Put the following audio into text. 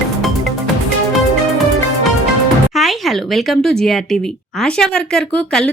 Hi hello, welcome to GRTV. ASHA వర్కర్కు కళ్ళు